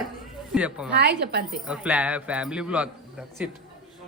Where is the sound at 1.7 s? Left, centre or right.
Centre.